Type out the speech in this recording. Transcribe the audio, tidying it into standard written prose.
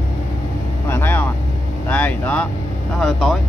Các bạn thấy không? Đây, đó, nó hơi tối.